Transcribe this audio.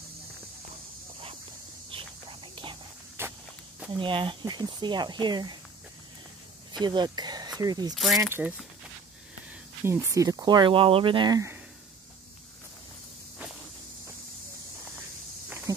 Crap. Should have brought my camera. And yeah, you can see out here, if you look through these branches, you can see the quarry wall over there. I think